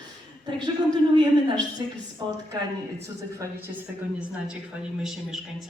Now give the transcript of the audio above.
Także kontynuujemy nasz cykl spotkań. Cudze chwalicie, swego nie znacie, chwalimy się mieszkańcami.